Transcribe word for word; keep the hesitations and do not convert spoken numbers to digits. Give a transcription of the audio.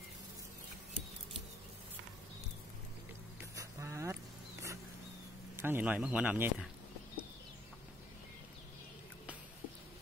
ปาด ข้างนี้หน่อยมาหัวหนำใหญ่จ้ะ